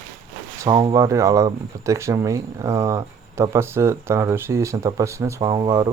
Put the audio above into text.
స్వామివారి అలా ప్రత్యక్షమై తపస్సు, తన ఋషి చేసిన తపస్సుని స్వామివారు.